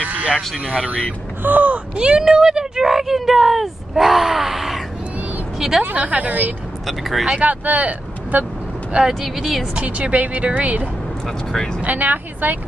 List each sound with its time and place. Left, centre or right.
0.0 s a sound: right
0.7 s speech: right
2.0 s speech: centre
5.9 s speech: right
6.9 s speech: centre
7.2 s speech: right
9.2 s speech: centre
9.8 s speech: right
11.2 s speech: centre
11.8 s speech: right